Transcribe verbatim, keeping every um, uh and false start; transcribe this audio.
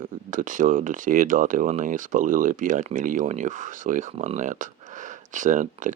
До цього, до цієї дати вони спалили п'ять мільйонів своїх монет. Це.